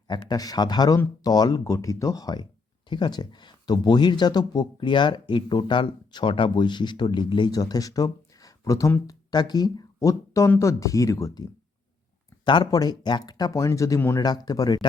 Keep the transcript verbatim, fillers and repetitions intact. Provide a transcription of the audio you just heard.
একটা সাধারণ তল গঠিত হয়, ঠিক আছে? তো বহির্জাত প্রক্রিয়ার এই টোটাল ছটা বৈশিষ্ট্য লিখলেই যথেষ্ট। প্রথমটা কি? অত্যন্ত ধীর গতি। তারপরে একটা পয়েন্ট যদি মনে রাখতে পারো, এটা।